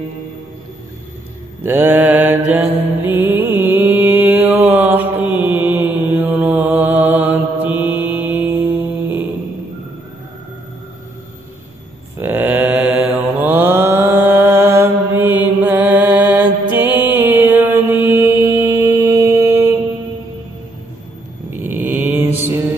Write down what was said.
ذا جهلي وحيرتي. فرب متعني.